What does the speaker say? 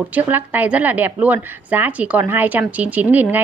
Một chiếc lắc tay rất là đẹp luôn, giá chỉ còn 299.000 ngay.